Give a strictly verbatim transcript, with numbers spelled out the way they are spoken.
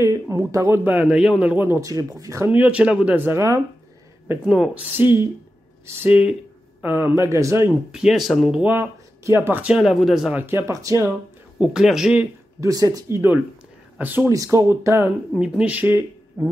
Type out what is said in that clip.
Mutarot ba'anaya, on a le droit d'en tirer profit. Chanuyot shel Avodazara. Maintenant, si c'est un magasin, une pièce, un endroit qui appartient à l'Avodazara, qui appartient au clergé de cette idole. Asur liskor otan mipnei she.